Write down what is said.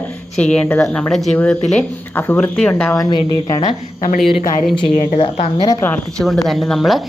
ചെയ്യേണ്ടത്. നമ്മുടെ ജീവിതത്തിലെ അഭിവൃദ്ധി ഉണ്ടാവാൻ വേണ്ടിയിട്ടാണ് നമ്മൾ ഈ ഒരു കാര്യം ചെയ്യേണ്ടത്. അപ്പം അങ്ങനെ പ്രാർത്ഥിച്ചുകൊണ്ട് തന്നെ നമ്മൾ